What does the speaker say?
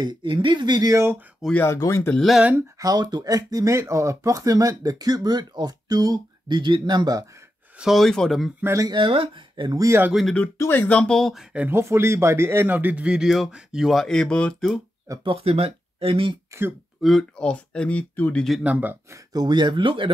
In this video, we are going to learn how to estimate or approximate the cube root of two-digit number. Sorry for the spelling error, and we are going to do two examples, and hopefully by the end of this video, you are able to approximate any cube root of any two-digit number. So we have looked at the